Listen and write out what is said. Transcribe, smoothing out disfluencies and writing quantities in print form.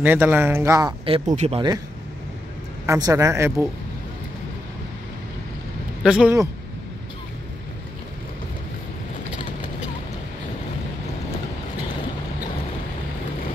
နယ်သာလန်က airport ဖြစ်ပါတယ်။ Amsterdam Airport. Let's go, go.